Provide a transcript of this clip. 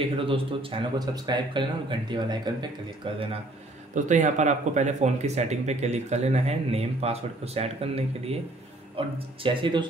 देख रहे हो दोस्तों, चैनल को सब्सक्राइब कर लेना और घंटी वाला आइकन पे क्लिक कर देना। दोस्तों यहाँ पर आपको पहले फ़ोन की सेटिंग पे क्लिक कर लेना है नेम पासवर्ड को सेट करने के लिए। और जैसे ही दोस्तों।